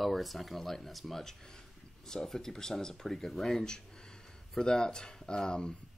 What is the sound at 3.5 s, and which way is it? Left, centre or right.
Speech, centre.